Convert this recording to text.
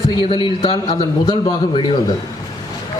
இதழில் தான் அதன் முதல் பாகம் வெளிவந்தது.